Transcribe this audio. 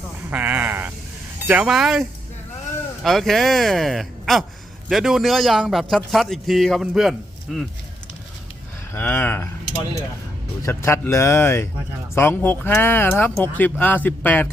แจ๋วไหม โอเค เอ้าเดี๋ยวดูเนื้อยางแบบชัดๆอีกทีครับเพื่อนๆ ดูชัดๆเลย 265/60 R18